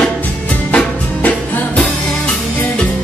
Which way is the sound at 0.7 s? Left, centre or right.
Left.